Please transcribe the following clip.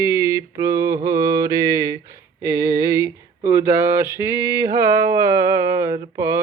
প্রহরে এই উদাসী হাওয়ার।